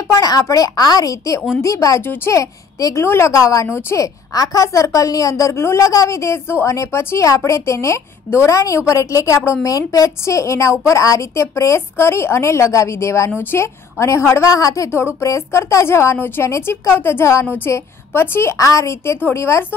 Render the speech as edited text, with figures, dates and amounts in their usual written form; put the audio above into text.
પણ આપણે આ રીતે ઊંધી બાજુ છે તે ગ્લુ લગાવવાનું છે. આખા સર્કલની અંદર ગ્લુ લગાવી દેશું અને પછી આપણે તેને દોરાની ઉપર, એટલે કે આપણો મેઇન પેચ છે એના ઉપર આ રીતે પ્રેસ કરી અને લગાવી દેવાનું છે અને હળવા હાથે થોડું પ્રેસ કરતા જવાનું છે અને ચીપકાવતા જવાનું છે. પછી આ રીતે થોડીવાર.